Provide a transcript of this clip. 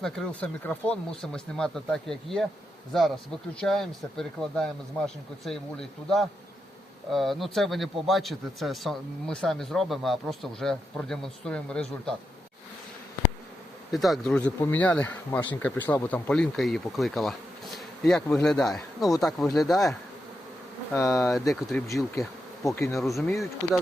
Накрився мікрофон, мусимо знімати так, як є. Зараз виключаємося, перекладаємо з Машенькою цей вулій туди. Ну, це ви не побачите, це ми самі зробимо, а просто вже продемонструємо результат. І так, друзі, поміняли. Машенька пішла, бо там Полінка її покликала. Як виглядає? Ну, отак виглядає. Декотрі бджілки поки не розуміють, куди.